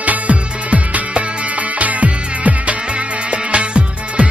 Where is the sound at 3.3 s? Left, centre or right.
Right.